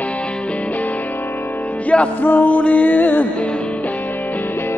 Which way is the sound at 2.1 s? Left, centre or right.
Left.